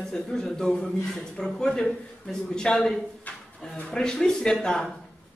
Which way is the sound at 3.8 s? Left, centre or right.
Centre.